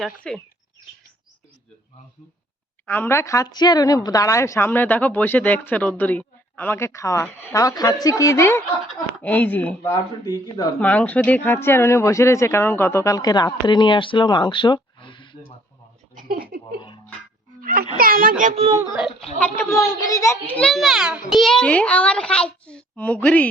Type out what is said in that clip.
রাখছি। আমরা খাচ্ছি আর উনি দাঁড়ায় সামনে দেখো বসে দেখছে রোদ্দুরি আমাকে খাওয়া। তাও খাচ্ছি কি দিয়ে? এই যে মাংস দিয়ে খাচ্ছি, আর উনি বসে রয়েছে, কারণ গতকালকে রাত্রে নিয়ে আসছিল মাংস। একটা আমাকে একটা মন করে যাচ্ছিল না, দিয়ে কি? আমার খাইছি। মুগরি।